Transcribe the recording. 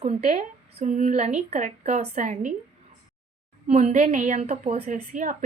కుంటే సున్నుండలని కరెక్ట్గా వస్తాయండి. ముందే నెయ్యి అంతా పోసేసి ఆ.